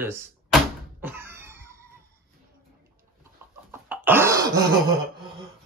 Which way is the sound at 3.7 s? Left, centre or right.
Centre.